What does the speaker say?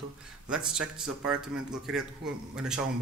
Let's check this apartment located at Rua Marechal.